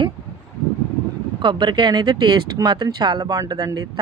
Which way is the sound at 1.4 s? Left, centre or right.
Right.